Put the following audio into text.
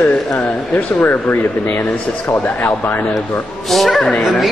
There's a rare breed of bananas. It's called the albino banana.